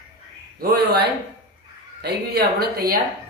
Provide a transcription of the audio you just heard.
જો ભાઈ, થઈ ગયું છે આપણે તૈયાર.